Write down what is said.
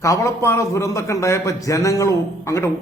കവളപ്പാറ ദുരന്തൊക്കെ ഉണ്ടായപ്പോ ജനങ്ങൾ അങ്ങോട്ട്